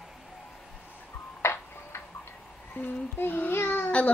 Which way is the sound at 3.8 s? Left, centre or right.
Left.